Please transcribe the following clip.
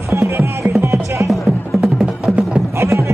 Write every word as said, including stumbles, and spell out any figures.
Food and Agriculture, Honorable.